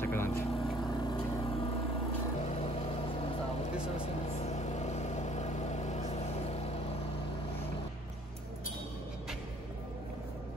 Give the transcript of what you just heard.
なんで。お化粧します。